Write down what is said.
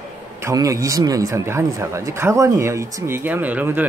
경력 20년 이상 된 한의사가 이제 가관이에요. 이쯤 얘기하면 여러분들.